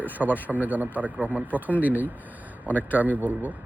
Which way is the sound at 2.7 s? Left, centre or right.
Left.